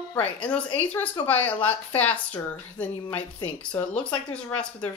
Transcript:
Right, and those eighth rests go by a lot faster than you might think. So it looks like there's a rest, but